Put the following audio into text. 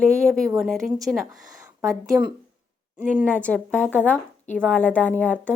లేయవి ఒనరించిన పద్యం నిన్న చెప్పా కదా, ఇవాళ దాని అర్థం.